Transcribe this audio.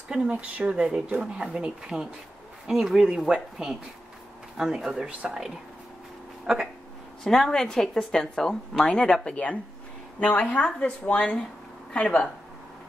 Going to make sure that I don't have any paint, any really wet paint on the other side. Okay, so now I'm going to take the stencil, line it up again. Now I have this one kind of a